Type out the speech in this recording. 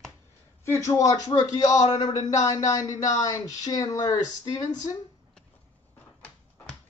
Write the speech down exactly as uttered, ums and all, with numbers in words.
Future Watch rookie auto number to nine ninety-nine, Chandler Stephenson.